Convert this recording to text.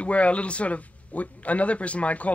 Wear a little sort of what another person might call